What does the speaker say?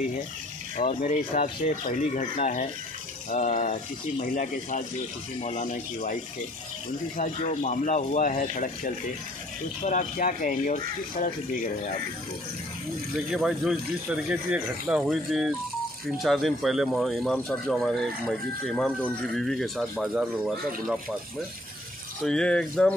है और मेरे हिसाब से पहली घटना है किसी महिला के साथ जो किसी मौलाना की वाइफ थे उनके साथ जो मामला हुआ है सड़क चलते, तो उस पर आप क्या कहेंगे और किस तरह से देख रहे हैं आप इसको? देखिए भाई, जो जिस तरीके से ये घटना हुई थी 3-4 दिन पहले, इमाम साहब जो हमारे एक मस्जिद के इमाम थे, उनकी बीवी के साथ बाज़ार में हुआ था गुलाब पार्क में, तो ये एकदम।